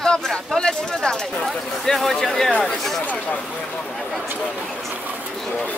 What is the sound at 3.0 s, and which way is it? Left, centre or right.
Speech, left.